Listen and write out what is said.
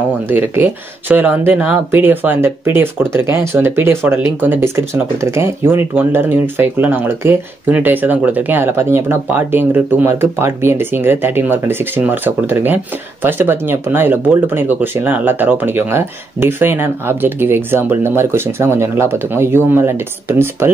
வந்து இருக்குது. ஸோ இதில் வந்து நான் பிடிஎஃபாக இந்த பிடிஎஃப் கொடுத்துருக்கேன். ஸோ இந்த பிடிஎஃபோட லிங்க் வந்து டிஸ்கிரிப்ஷனில் கொடுத்துருக்கேன். யூனிட் 1லேருந்து யூனிட் 5க்குள்ளே நான் உங்களுக்கு யூனிட் வைஸாக தான் கொடுத்துருக்கேன். அதில் பார்த்தீங்க அப்படின்னா பார்ட் ஏங்கிறது 2 mark, part B and சிங்கிறது 13 mark and 16 மார்க்ஸாக கொடுத்துருக்கேன். ஃபர்ஸ்ட் பார்த்தீங்க அப்படின்னா இதில் போல்டு பண்ணியிருக்க கொஸ்டின்லாம் நல்லா தரவு பண்ணிக்கோங்க. Define and object, give example, இந்த மாதிரி கொஸ்டின்ஸ்லாம் கொஞ்சம் நல்லா பார்த்துக்கோங்க. UML and its principle.